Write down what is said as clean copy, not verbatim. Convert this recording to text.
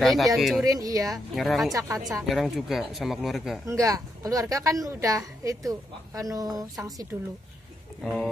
Dihancurin, iya. Nyerang, kaca-kaca. Nyerang juga sama keluarga? Enggak, keluarga kan udah itu anu sanksi dulu. Oh.